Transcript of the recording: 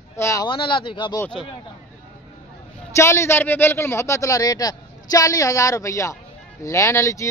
हवाना ला दिखा बहुत। 40,000 रुपये बिल्कुल मोहब्बत वाला रेट है, 40,000 रुपया लैन वाली चीज।